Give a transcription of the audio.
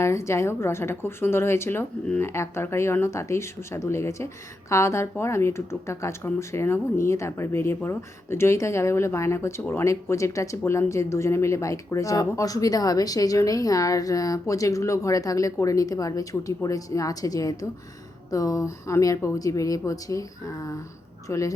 আর যাই হোক, রসাটা খুব সুন্দর হয়েছিল। এক তরকারি অন্ন, তাতেই সুস্বাদু লেগেছে। খাওয়া দাওয়ার পর আমি একটু টুকটাক কাজকর্ম সেরে নেবো, নিয়ে তারপরে বেরিয়ে পড়বো। তো জয়িতা যাবে বলে বায়না করছে, ওর অনেক প্রজেক্ট আছে। বললাম যে দুজনে মিলে বাইক করে যাবো, অসুবিধা হবে সেই জন্যেই। আর প্রজেক্টগুলো ঘরে থাকলে করে নিতে পারবে, ছুটি পড়ে আছে যেহেতু। তো আমি আর প্রভুজি বেরিয়ে পড়ছি, চলে।